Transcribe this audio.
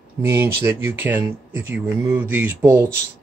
means that you can, if you remove these bolts,